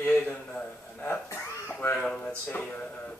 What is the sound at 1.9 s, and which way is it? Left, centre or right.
Speech, centre.